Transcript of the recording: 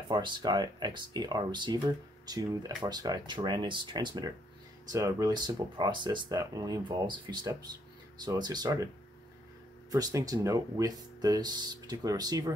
FrSky X8R receiver to the FrSky Taranis transmitter. It's a really simple process that only involves a few steps, so let's get started. First thing to note with this particular receiver